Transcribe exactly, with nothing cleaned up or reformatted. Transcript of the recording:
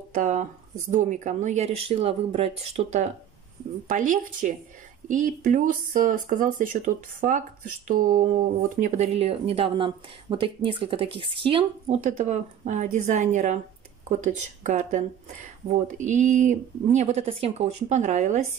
С домиком, но я решила выбрать что-то полегче. И плюс сказался еще тот факт, что вот мне подарили недавно вот так, несколько таких схем вот этого а, дизайнера Cottage Garden. Вот. И мне вот эта схемка очень понравилась.